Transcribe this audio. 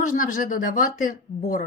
Можна вже додавати борошно.